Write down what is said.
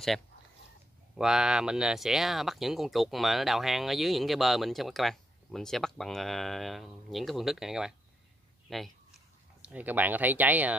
Xem. Và mình sẽ bắt những con chuột mà nó đào hang ở dưới những cái bơ mình cho các bạn. Mình sẽ bắt bằng những cái phương thức này các bạn. Đây. Đây, các bạn có thấy trái.